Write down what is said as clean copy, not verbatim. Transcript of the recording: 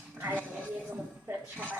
Ale nie wiedzą, że trzeba.